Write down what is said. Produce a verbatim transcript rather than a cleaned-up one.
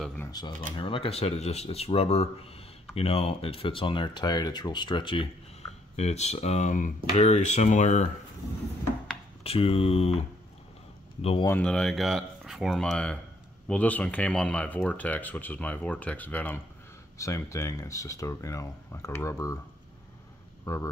It says on here. Like I said, it just, it's rubber, you know, it fits on there tight. It's real stretchy. It's um, very similar to the one that I got for my, well, this one came on my Vortex, which is my Vortex Venom. Same thing. It's just a, you know, like a rubber, rubber.